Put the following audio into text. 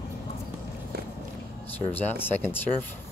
Serves out, second serve.